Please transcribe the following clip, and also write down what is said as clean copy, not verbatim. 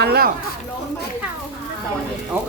แล้ว เอา